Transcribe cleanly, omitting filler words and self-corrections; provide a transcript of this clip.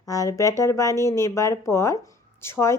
আর batter বানিয়ে নেবার পর 6